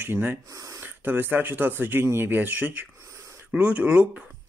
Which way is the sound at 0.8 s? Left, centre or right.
Right.